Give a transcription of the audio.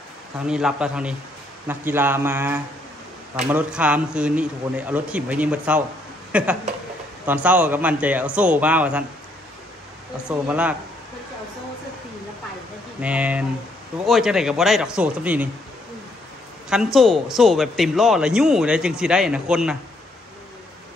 ทางนี้รับแล้ว ทางนี้ นักกีฬามา มารถคาเมื่อคืนนี้ทุกคนเลย เอารถถิ่มไว้นี่เบิดเช้า ตอนเช้าก็มั่นใจเอาโซ่มาว่าซั่น เอาโซ่มาลาก เพิ่นจะเอาโซ่ใส่ตีนแล้วไป แม่น โอ้ย จังได๋ก็บ่ได้ดอกโซ่ส่ำนี้นี่ คันโซ่แบบเต็มล้อละยู้ได้จึงสิได้นะคนนะ